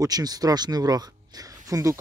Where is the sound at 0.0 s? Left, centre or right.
Right.